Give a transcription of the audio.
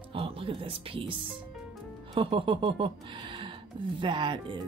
Oh, look at this piece. Oh, that is